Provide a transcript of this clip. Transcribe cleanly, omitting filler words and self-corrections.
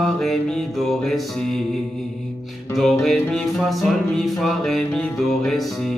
Ré, mi, do, ré, si. Do, ré, mi, fa, sol, mi, fa, ré, mi, do, ré, si.